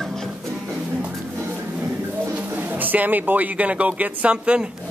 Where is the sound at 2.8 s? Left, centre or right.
Right.